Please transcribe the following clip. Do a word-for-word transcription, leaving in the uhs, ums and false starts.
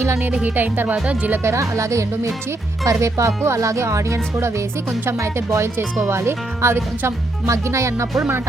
అనేది హీట్ అయిన తర్వాత జీలకర్ర, అలాగే ఎండుమిర్చి, కరివేపాకు, అలాగే ఆనియన్స్ కూడా వేసి కొంచెం అయితే బాయిల్ చేసుకోవాలి. అవి కొంచెం మగ్గినాయి అన్నప్పుడు మనం.